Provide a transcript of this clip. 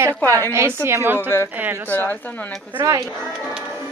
Questa qua è molto più sì, è molto over, capito? Lo so. L'altra non è così. Però.